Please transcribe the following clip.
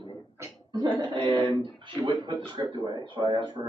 And she wouldn't put the script away, so I asked for her.